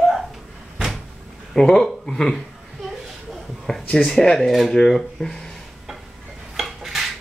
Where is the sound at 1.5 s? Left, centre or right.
Centre.